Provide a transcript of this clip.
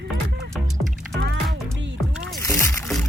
ข้าวดีดด้วย